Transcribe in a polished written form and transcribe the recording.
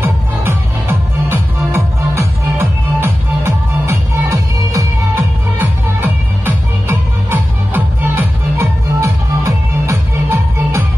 (no speech)